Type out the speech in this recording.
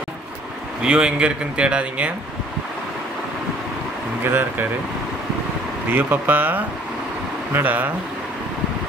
Rio எங்கே இருக்குன்னு தேடாதீங்க, இங்கே தான் இருக்காரு. ரியோ பாப்பா என்னடா?